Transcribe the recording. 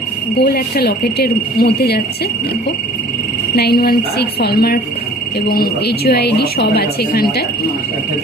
গোল একটা লকেটের মধ্যে যাচ্ছে। দেখো, 916 হলমার্ক এবং HUID সব আছে এখানটায়।